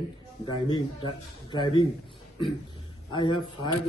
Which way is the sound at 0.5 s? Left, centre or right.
Centre.